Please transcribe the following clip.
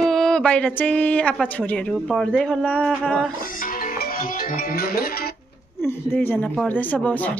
बाहिर चाहिँ आपा छोरीहरू पढ्दै होला, दुईजना पढ्दैछ बाउ छोरी।